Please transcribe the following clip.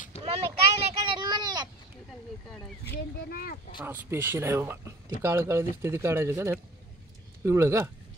Mummy काय नाही करत म्हणल्यात. स्पेशल आहे बाबा. ते काळं काळं दिसते, ते काढायचं का त्यात? पिवळं का?